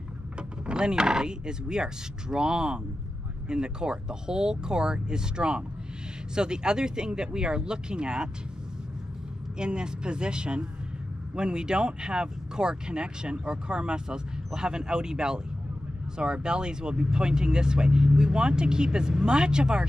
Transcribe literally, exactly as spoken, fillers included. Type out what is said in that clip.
Linearly is we are strong in the core. The whole core is strong. So the other thing that we are looking at in this position, when we don't have core connection or core muscles, we'll have an outie belly. So our bellies will be pointing this way. We want to keep as much of our